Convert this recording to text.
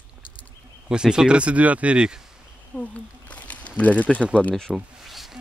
839 рік. Блядь, я точно клад знайшов.